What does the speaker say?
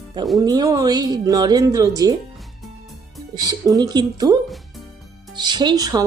তা উনিও ওই নরেন্দ্র যে, উনি কিন্তু সেই।